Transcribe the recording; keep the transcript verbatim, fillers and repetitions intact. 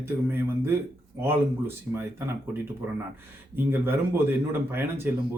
அனைத்துக்குமே வந்து all inclusive மாதிரி தான் நான் கூட்டிகிட்டு போகிறேன். நான் நீங்கள் வரும்போது, என்னுடன் பயணம் செல்லும்போது.